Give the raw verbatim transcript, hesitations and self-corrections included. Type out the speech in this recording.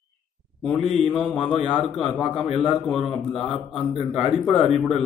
மொழி, இனம், மதம் யாருக்கும் அதை பார்க்காம எல்லாருக்கும் வரும் அப்படின்னு அந்த என்ற அடிப்படை அறிவு கூட.